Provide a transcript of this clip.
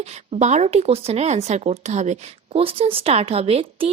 12টি কোশ্চেনের অ্যান্সার করতে হবে। কোশ্চেন স্টার্ট হবে।